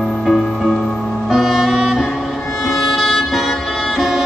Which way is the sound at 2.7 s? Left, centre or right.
Centre.